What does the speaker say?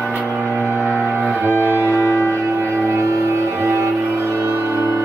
(no speech)